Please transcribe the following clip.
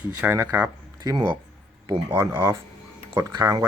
ธีใช้นะครับ ที่หมวกปุ่ม on off กดค้างไว้